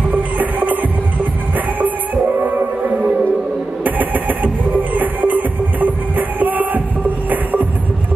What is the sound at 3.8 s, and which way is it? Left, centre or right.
Music, right.